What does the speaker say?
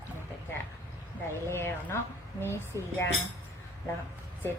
นี่ก็จะได้แล้วเนาะ มีสี่อย่าง แล้วเสร็จ